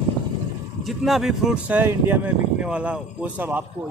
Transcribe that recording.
जितना भी फ्रूट्स है इंडिया में बिकने वाला वो सब आपको।